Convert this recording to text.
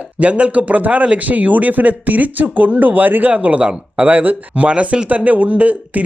ഞങ്ങൾക്ക് പ്രധാന ലക്ഷ്യം UDFനെ തിരിച്ചു കൊണ്ടുവരിക എന്നുള്ളതാണ്. അതായത് മനസ്സിൽ തന്നെ ഉണ്ട്.